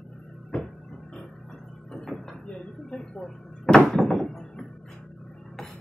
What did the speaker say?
Yeah, you can take pork. It's good.